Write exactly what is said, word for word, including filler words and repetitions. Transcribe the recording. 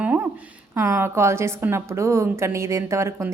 Call చేసుకున్నప్పుడు ఇంకా నీది ఎంతవరకు ఉంది.